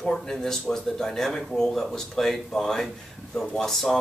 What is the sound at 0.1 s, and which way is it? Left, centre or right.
Speech, centre.